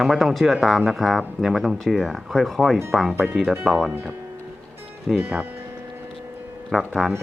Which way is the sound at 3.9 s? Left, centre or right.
Right.